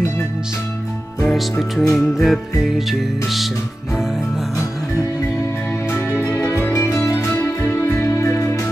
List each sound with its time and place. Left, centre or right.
1.2 s speech: centre
2.0 s music: centre
5.9 s music: left